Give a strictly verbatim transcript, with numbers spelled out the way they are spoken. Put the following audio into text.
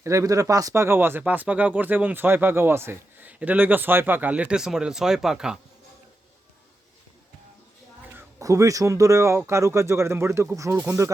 এটার ভিতরে পাঁচ পাখাও আছে, পাঁচ পাখাও করছে এবং ছয় পাখাও আছে। এটা হলো ছয় পাখা, লেটেস্ট মডেল ছয় পাখা, খুবই সুন্দর কারুকার্য করে, বডিতে খুব সুন্দর।